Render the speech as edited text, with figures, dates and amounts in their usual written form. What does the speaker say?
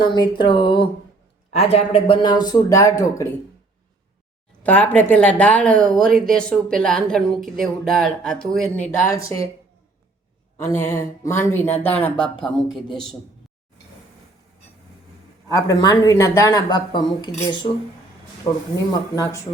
મિત્રો, આજ આપણે બનાવશું દાળ ઢોકળી. તો આપણે પહેલાં દાળ ઓરી દેશું, પહેલાં આંધણ મૂકી દેવું દાળ. આ તુવેરની દાળ છે અને માંડવીના દાણા બાફવા મૂકી દેશું. આપણે માંડવીના દાણા બાફવા મૂકી દેશું, થોડુંક નિમક નાખશું.